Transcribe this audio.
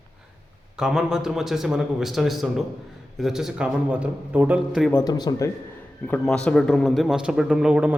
Common bathroom వచ్చేసి మనకు western ఇస్తుండు. ఇది వచ్చేసి common bathroom. Total 3 bathrooms ఉంటాయి. ఇంకోటి మాస్టర్ బెడ్రూమ్ ఉంది. మాస్టర్ బెడ్రూమ్లో కూడా.